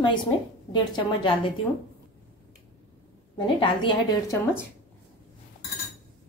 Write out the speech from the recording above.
मैं इसमें 1.5 चम्मच डाल देती हूँ। मैंने डाल दिया है 1.5 चम्मच।